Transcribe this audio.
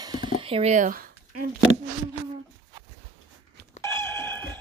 Here we go.